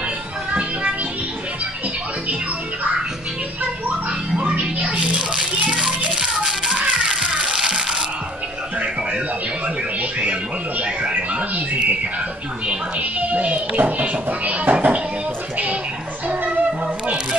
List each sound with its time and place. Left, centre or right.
4.5 s music: right
6.7 s music: right
7.0 s children playing: centre
7.5 s music: centre
10.8 s a sound: right
13.2 s a sound: right